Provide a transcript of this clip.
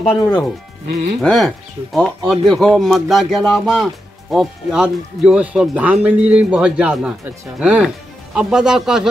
बनो रहो हैं। और देखो मद्दा के अलावा और जो सुविधा मिली रही बहुत ज़्यादा। अच्छा। हैं। अब बताओ।